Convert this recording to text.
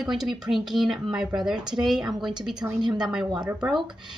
Going to be pranking my brother today. I'm going to be telling him that my water broke.